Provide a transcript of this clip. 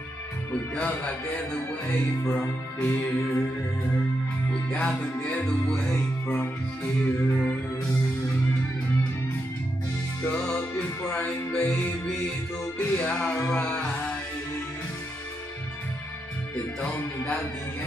We gotta get away from here. We gotta get away from here. Stop your crying, baby, it'll be alright. They told me that the